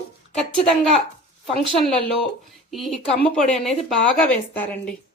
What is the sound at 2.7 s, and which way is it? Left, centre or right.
A woman's voice, centre.